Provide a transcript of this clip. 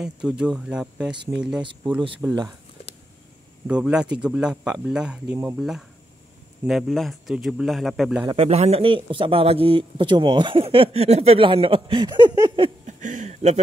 7, 8, 9, 10, 11, 12, 13, 14, 15, 16, 17, 18. 18 anok ni Ustaz Bah bagi percumo. 18 anok.